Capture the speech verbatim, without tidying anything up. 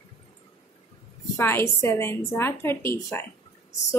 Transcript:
Five sevens are thirty-five. So